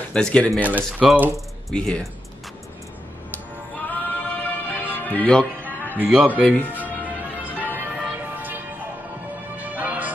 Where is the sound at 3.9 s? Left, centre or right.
Left.